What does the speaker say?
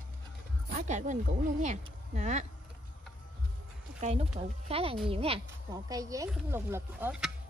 Quá trời của hình cũ luôn ha. Đó. Cây nút nụ khá là nhiều ha. Một cây dáng cũng lùng lực ở.